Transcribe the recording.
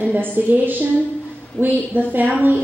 Investigation. The family.